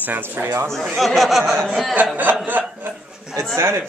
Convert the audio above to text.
Sounds pretty awesome. It sounded.